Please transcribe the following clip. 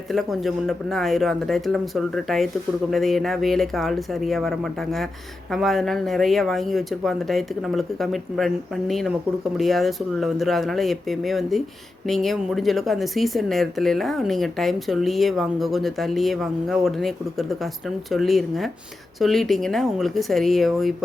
கொஞ்சம் முன்ன பின்ன ஆயிரும். அந்த டயத்தில் நம்ம சொல்கிற டயத்துக்கு கொடுக்க முடியாது. ஏன்னா வேலைக்கு ஆள் சரியாக வர மாட்டாங்க. நம்ம அதனால் நிறையா வாங்கி வச்சுருப்போம். அந்த டயத்துக்கு நம்மளுக்கு கமிட்மெண்ட் பண்ணி நம்ம கொடுக்க முடியாத சூழ்நிலை வந்துடும். அதனால் எப்பயுமே வந்து நீங்கள் முடிஞ்ச அளவுக்கு அந்த சீசன் நேரத்துலலாம் நீங்கள் டைம் சொல்லியே வாங்க, கொஞ்சம் தள்ளியே வாங்குங்க. உடனே கொடுக்குறது கஷ்டம்னு சொல்லிடுங்க. சொல்லிட்டிங்கன்னா உங்களுக்கு சரியாகும். இப்போ.